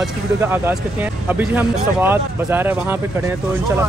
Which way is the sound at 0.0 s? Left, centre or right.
Centre.